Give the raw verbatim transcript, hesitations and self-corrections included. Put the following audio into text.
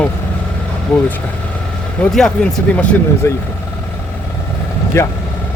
Вуличка. Ну от як він сюди машиною заїхав? Як?